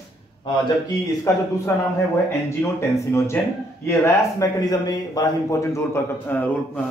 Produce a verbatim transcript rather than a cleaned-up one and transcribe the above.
जबकि इसका जो दूसरा नाम है वो है एंजियोटेंसिनोजेन। ये रैस मैकेनिज्म में बड़ा ही इंपॉर्टेंट रोल पर रोल।